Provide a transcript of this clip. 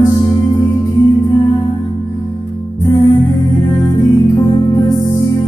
Di pietà, tenera di compassione.